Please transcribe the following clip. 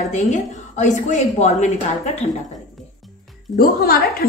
कर देंगे और इसको एक बॉल में निकाल कर ठंडा करेंगे। डो हमारा ठंडा।